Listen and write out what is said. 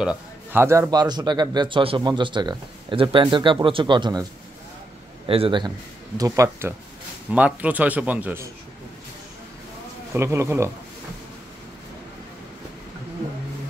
করা। 1200 টাকার ড্রেস 650 টাকা। এই যে প্যান্টের কাপড় হচ্ছে কটনের। এই যে দেখেন দোপাট্টা, মাত্র 650। খোলো খোলো খোলো।